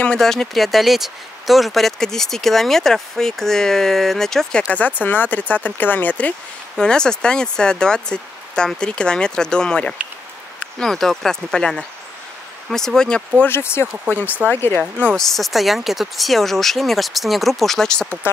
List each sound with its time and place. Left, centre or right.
0.0 s speech: centre
5.0 s speech: left
13.4 s speech: left
15.1 s speech: centre